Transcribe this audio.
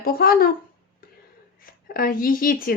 Погана. Її ціна.